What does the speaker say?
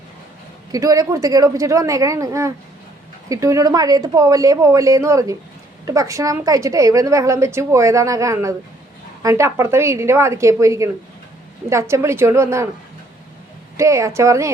കിട്ടു ഒരേ കുരുത്തക്കേട് ഒപ്പിച്ചിട്ട് വന്നേക്കണേണ്. ആ കിട്ടുവിനോട് മഴയത്ത് പോവല്ലേ പോവല്ലേ എന്ന് പറഞ്ഞു. എന്നിട്ട് ഭക്ഷണം കഴിച്ചിട്ട് ഇവിടെ നിന്ന് ബഹളം വെച്ച് പോയതാണ് ആ കാണുന്നത്. എന്നിട്ട് അപ്പുറത്തെ വീടിന്റെ വാതിക്കേ പോയിരിക്കണം. എന്റെ അച്ഛൻ വിളിച്ചുകൊണ്ട് വന്നതാണ്. അച്ഛൻ പറഞ്ഞേ.